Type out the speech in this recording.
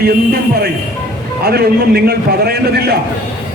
എന്തും പറയും, അതിലൊന്നും നിങ്ങൾ പതറേണ്ടതില്ല.